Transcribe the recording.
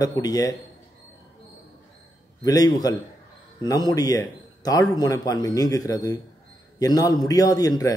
கூடிய விளைவுகள் நம்முடைய தாழ்வு மனப்பான்மை நீங்குகிறது. என்னால் முடியாது என்ற.